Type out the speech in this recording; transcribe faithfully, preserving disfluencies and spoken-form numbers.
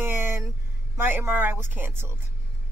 And my M R I was canceled.